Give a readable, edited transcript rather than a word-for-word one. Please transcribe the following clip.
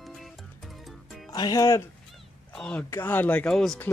I had, oh God, like I was